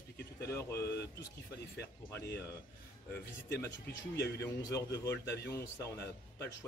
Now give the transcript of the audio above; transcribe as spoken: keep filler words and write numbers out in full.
Expliqué tout à l'heure euh, tout ce qu'il fallait faire pour aller euh, euh, visiter le Machu Picchu. Il y a eu les onze heures de vol d'avion, ça on n'a pas le choix.